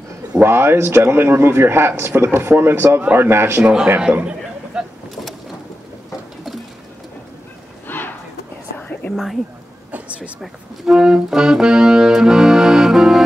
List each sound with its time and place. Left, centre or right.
0.4 s a man's voice: right
3.6 s a man's voice: centre
4.7 s vehicle: centre
7.9 s a sound: left
8.7 s whispering: left
9.1 s speech: centre
9.8 s a sound: right
10.4 s speech: centre